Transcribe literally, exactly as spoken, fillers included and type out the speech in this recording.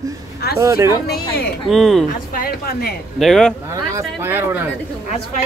आज ओ देखो। नहीं है। हम्म। आज फायर पान है। देखो। आज फायर हो रहा है। आज फायर।